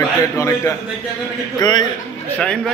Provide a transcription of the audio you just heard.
অনেকটা কই শাহিন ভাই।